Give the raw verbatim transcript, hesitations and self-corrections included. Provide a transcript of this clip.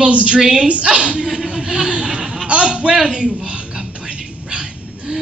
People's dreams. Up where they walk, up where they run.